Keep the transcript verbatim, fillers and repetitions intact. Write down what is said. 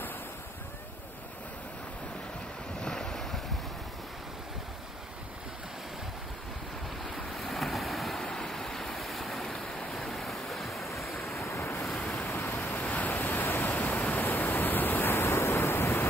(no speech)